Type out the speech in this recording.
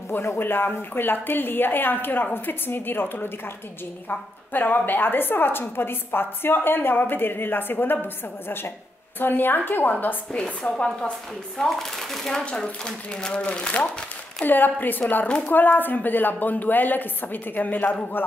Buono quel latte lì, e anche una confezione di rotolo di carta igienica. Però vabbè, adesso faccio un po' di spazio e andiamo a vedere nella seconda busta cosa c'è. Non so neanche quanto ha speso, perché non c'è lo scontrino, non lo vedo. Allora ho preso la rucola, sempre della Bonduelle, che sapete che a me la rucola